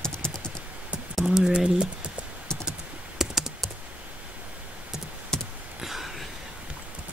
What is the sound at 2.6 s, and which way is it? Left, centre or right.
Computer keyboard, centre.